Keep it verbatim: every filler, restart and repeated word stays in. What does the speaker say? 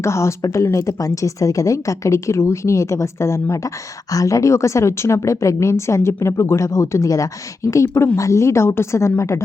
ఇంకా హాస్పిటల్లో అయితే పనిచేస్తుంది కదా, ఇంకా అక్కడికి రోహిణి అయితే వస్తుంది అనమాట. ఆల్రెడీ ఒకసారి వచ్చినప్పుడే ప్రెగ్నెన్సీ అని చెప్పినప్పుడు గొడవ అవుతుంది కదా, ఇంకా ఇప్పుడు మళ్ళీ డౌట్ వస్తుంది అనమాట.